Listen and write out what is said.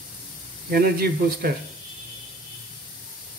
Energy booster.